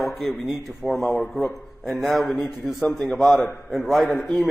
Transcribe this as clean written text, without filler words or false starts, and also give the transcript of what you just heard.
Okay, we need to form our group, and now we need to do something about it and write an email.